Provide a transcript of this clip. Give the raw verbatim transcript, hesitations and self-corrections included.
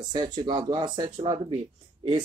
Sete lado A, sete lado B. Esse